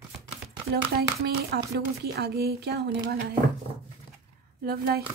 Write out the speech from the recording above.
Love life में आप लोगों की आगे क्या होने वाला है? Love life.